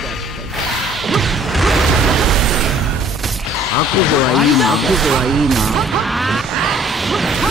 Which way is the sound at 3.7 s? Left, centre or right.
Left.